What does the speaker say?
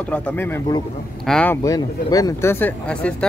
Hasta a mí me involucro, ¿no? Ah, bueno. Bueno, entonces así está.